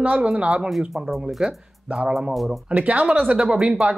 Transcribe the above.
நாள் வந்து normal use பண்ணுறவங்களுக்கு தாராளமாக வரும். And camera setup அப்படின்னு பார்க்க.